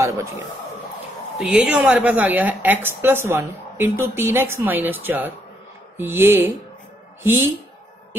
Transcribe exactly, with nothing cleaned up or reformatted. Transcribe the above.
बच गया। तो ये जो हमारे पास आ गया है x plus one into तीन एक्स माइनस चार, ये ही।